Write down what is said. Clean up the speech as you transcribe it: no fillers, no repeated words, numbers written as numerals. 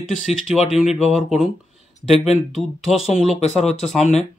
একটি 60 watt unit ব্যবহার করুন, দেখবেন দুর্ধর্ষমূলক প্রেসার হচ্ছে সামনে।